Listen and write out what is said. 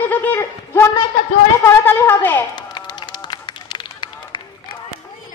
প্রতিযোগীর জন্য একটা জোরে করতালি হবে।